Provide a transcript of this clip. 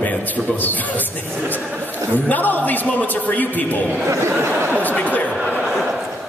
Bands for both of those names. Not all of these moments are for you people. Let's be clear.